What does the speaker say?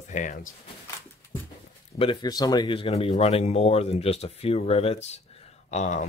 Hands. But if you're somebody who's going to be running more than just a few rivets,